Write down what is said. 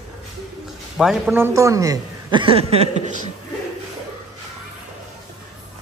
Banyak penontonnya.